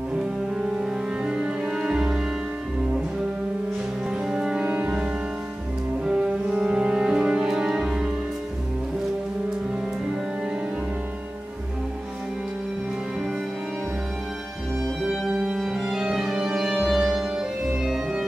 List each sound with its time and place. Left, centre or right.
0.6 s music: centre
4.3 s music: centre
4.6 s music: right; by 8.1 s centre
15.0 s music: centre
16.7 s organ: centre